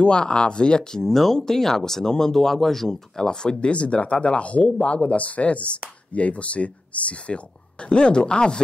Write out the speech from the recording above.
A aveia que não tem água, você não mandou água junto, ela foi desidratada, ela rouba a água das fezes e aí você se ferrou. Leandro, a aveia